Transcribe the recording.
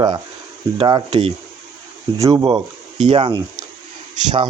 Dirty. যুবক, young. সাহসী।